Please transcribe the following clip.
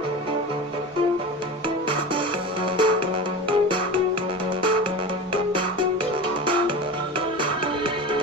(no speech)